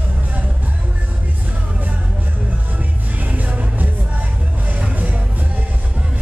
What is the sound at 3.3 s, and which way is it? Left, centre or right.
Music, right.